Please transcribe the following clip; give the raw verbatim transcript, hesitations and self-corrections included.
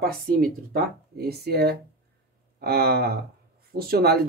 Capacímetro, tá? Esse é a funcionalidade.